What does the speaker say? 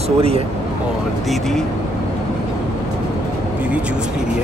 सो रही है और दीदी जूस पी रही है।